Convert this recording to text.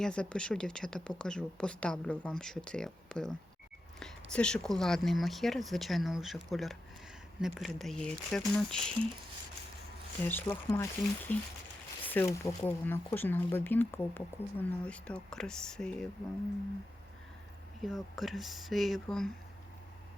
Я запишу, дівчата, покажу, поставлю вам, що це я купила. Це шоколадний мохер, звичайно, вже колір не передається вночі. Теж лохматенький. Все упаковано, кожна бобінка упакована ось так красиво. Як красиво.